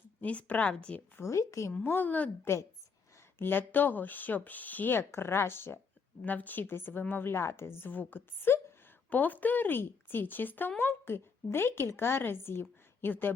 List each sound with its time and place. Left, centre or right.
0.2 s speech: centre
1.1 s speech: left
1.8 s a woman's voice: left